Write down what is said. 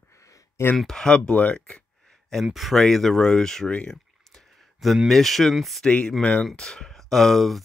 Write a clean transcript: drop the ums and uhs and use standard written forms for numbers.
in public and pray the rosary. The mission statement of